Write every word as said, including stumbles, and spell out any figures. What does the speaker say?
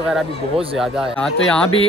वगैरह भी बहुत ज़्यादा है। हाँ, तो यहाँ भी।